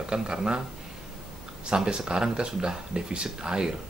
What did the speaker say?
Karena sampai sekarang kita sudah defisit air.